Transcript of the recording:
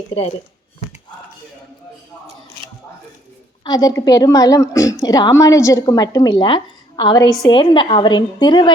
கேட்குறாரு. அதற்கு பெருமாளும் ராமானுஜருக்கு மட்டும் இல்லை, அவரை சேர்ந்த அவரின்.